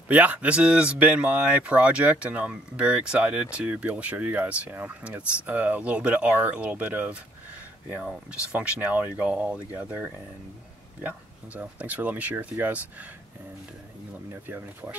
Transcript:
But yeah, this has been my project, and I'm very excited to be able to show you guys. You know, it's a little bit of art, a little bit of, you know, just functionality go all together. And yeah, so thanks for letting me share with you guys, and you can let me know if you have any questions.